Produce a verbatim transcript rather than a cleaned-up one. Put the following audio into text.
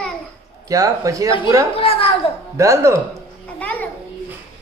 क्या पसीना पूरा पूरा डाल दो, डाल दो। डालो।